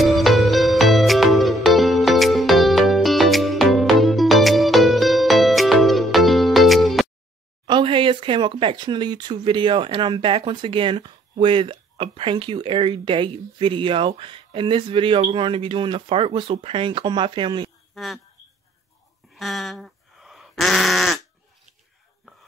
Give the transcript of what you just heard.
Oh hey, it's Kay, welcome back to another YouTube video, and I'm back once again with a prank you every day video. In this video, we're going to be doing the fart whistle prank on my family.